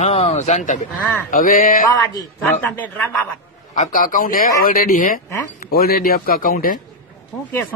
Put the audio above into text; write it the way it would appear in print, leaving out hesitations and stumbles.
हाँ, શાંતાબેન. હા. હવે બાવાજી, શાંતાબેન રામાવત. आपका अकाउंट है ऑलरेडी है? હે? ऑलरेडी आपका अकाउंट है? હું કે?